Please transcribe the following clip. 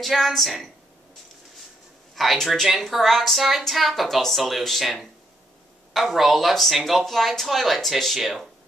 Johnson. Hydrogen peroxide topical solution. A roll of single-ply toilet tissue.